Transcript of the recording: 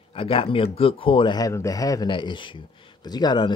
I got me a good coil. I haven't been having that issue. But you got to